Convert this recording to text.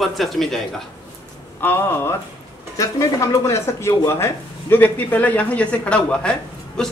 बाद चर्च में जाएगा। और चर्च में भी हम लोगों ने ऐसा किया हुआ है, जो व्यक्ति पहले यहाँ जैसे खड़ा हुआ है।